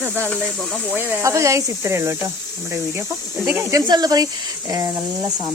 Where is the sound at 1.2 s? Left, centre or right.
Right.